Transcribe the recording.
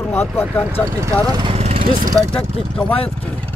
महत्वाकांक्षा के कारण इस बैठक की कवायद की है।